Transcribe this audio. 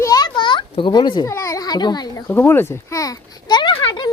তোকে বলেছে? তোকে বলেছে? হ্যাঁ, তারপরে হাঁটা।